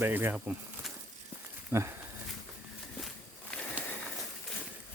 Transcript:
ได้อีกแล้วครับผม นะ